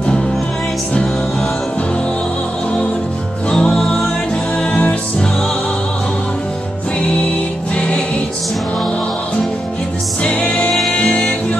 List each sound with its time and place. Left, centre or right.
3.4 s music: centre
7.7 s music: left
10.2 s music: left